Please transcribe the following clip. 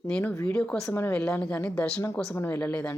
నేను వీడియో కోసమని వెళ్ళాను కానీ దర్శనం కోసమని వెళ్ళలేదండి.